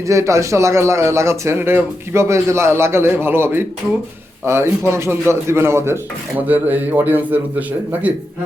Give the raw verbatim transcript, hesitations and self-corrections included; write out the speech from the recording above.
যে টাইলসটা লাগা লাগা- লাগাচ্ছেন, এটা কিভাবে যে লা- লাগালে ভালো হবে, একটু ইনফরমেশন দিবেন আমাদের আমাদের এই অডিয়েন্সের উদ্দেশ্যে, নাকি?